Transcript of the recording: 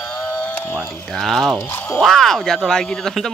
Wadidaw. Wow, jatuh lagi nih teman-teman.